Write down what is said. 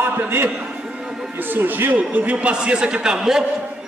Ali, que surgiu do Rio Paciência, que está morto.